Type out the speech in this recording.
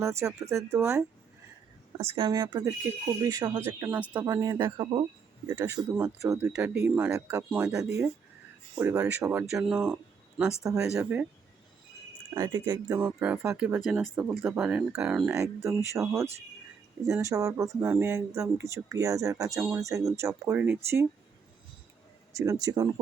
আছি আপনাদের দোয়ায়। আজকে আমি আপনাদেরকে খুবই সহজ একটা নাস্তা বানিয়ে দেখাবো, যেটা শুধুমাত্র দুইটা ডিম আর 1 কাপ ময়দা দিয়ে পরিবারের সবার জন্য নাস্তা হয়ে যাবে। আর এটাকে একদম আপনারা ফাঁকিবাজি নাস্তা বলতে পারেন, কারণ একদমই সহজ। এই জন্য সবার প্রথমে আমি একদম কিছু পেঁয়াজ আর কাঁচামরিচ একদম চপ করে নিচ্ছি, চিকন চিকন।